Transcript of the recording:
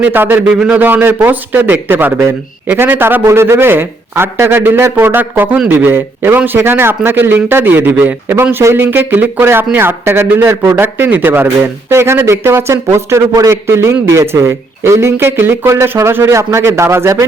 তাদের বিভিন্ন ধরনের পোস্টে দেখতে পারবেন। এখানে তারা বলে দেবে 8 টাকা ডিলের প্রোডাক্ট কখন দিবে এবং সেখানে আপনাকে লিঙ্কটা দিয়ে দিবে এবং সেই লিঙ্কে ক্লিক করে আপনি 8 টাকা ডিলের প্রোডাক্টটি নিতে পারবেন। তো এখানে দেখতে পাচ্ছেন পোস্টের উপরে একটি লিঙ্ক দিয়েছে। এই লিঙ্কে ক্লিক করলে সরাসরি আপনাকে দারাজ অ্যাপে।